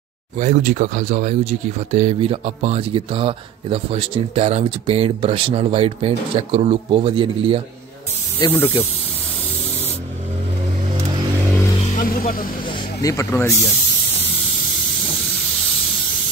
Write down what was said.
वाहिगुरू जी का खालसा, वाहिगुरू जी की फतेह। वीर, आपां अज्ज कीता एह्दा first in टायरां which paint, brush नाल white paint. Check करो, लुक बहुत वधिया निकली आ। एक मिनट रुकियो। नहीं पट्टना मेरी यार।